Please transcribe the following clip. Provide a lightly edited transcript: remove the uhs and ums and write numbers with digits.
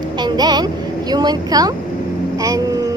And then human come and